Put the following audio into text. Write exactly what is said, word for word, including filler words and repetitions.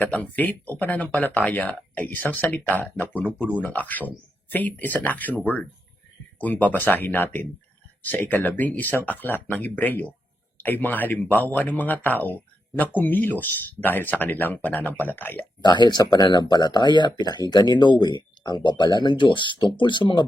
Ang faith o pananampalataya ay isang salita na punong-puno ng aksyon. Faith is an action word. Kung babasahin natin sa ikalabing isang aklat ng Hebreo, ay mga halimbawa ng mga tao na kumilos dahil sa kanilang pananampalataya. Dahil sa pananampalataya, pinakinggan ni Noe ang babala ng Diyos tungkol sa mga